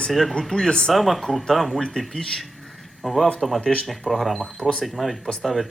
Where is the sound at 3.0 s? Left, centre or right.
Centre.